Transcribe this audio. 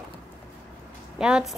Now it's